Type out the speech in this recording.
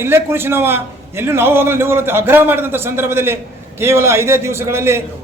ಇಲ್ಲೇ ಕುಣಿಸಿ ನಾವು ಎಲ್ಲೂ ನಾವು ಹೋಗಲ್ಲ, ನೀವು ಹೋಗಲ್ಲ ಅಂತ ಆಗ್ರಹ ಮಾಡಿದಂಥ ಸಂದರ್ಭದಲ್ಲಿ ಕೇವಲ 5 ದಿವಸಗಳಲ್ಲಿ.